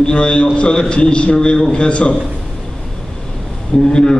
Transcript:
민주화의 역사적 진실을 왜곡해서 국민을